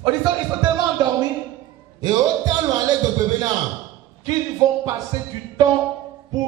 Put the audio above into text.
On dit ils sont tellement endormis Eye wota lɔ ale gbegbe bena qu'ils vont passer du temps.